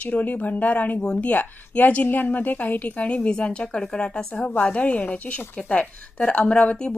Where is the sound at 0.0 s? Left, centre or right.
Left.